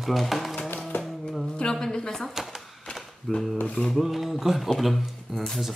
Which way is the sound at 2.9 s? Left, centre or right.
Left.